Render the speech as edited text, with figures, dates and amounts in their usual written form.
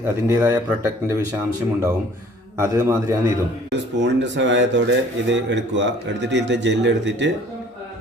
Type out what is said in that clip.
അതിന്റേതായ പ്രൊട്ടക്റ്റിന്റെ വിഷാംശം ഉണ്ടാവും. അതുമാതിരിയാണ് ഇതും. സ്പൂണിന്റെ സഹായത്തോടെ ഇത് എടുക്കുക. എടുത്തിട്ട് ഇതിലത്തെ ജെല്ലെടുത്തിട്ട്.